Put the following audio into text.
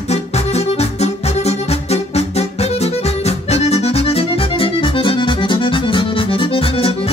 (no speech)